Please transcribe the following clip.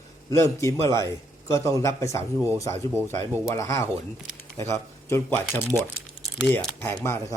เริ่มกินเมื่อไหร่ก็ต้องนับไป3ชั่วโมง3ชั่วโมง3ชั่วโมงวันละ5หนนะครับ จนกว่าจะหมดเนี่ยแพงมากนะครับ